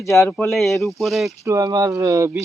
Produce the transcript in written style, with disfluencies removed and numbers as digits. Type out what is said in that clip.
যার ফলে এর উপরে একটু আমার।